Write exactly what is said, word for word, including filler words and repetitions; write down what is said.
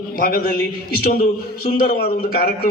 ಭಾಗದಲ್ಲಿ ಇಷ್ಟೊಂದು ಸುಂದರವಾದ ಒಂದು ಕಾರ್ಯಕ್ರಮ.